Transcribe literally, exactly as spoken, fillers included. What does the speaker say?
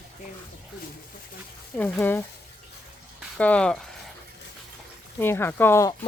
อือฮึ ก็ นี่ค่ะก็